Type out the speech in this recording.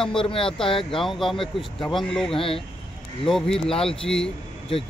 Number में आता है, गांव-गांव में कुछ दबंग लोग हैं, लोभी लालची, जो।